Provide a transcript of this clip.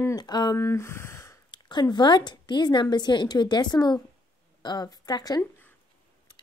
Convert these numbers here into a decimal fraction.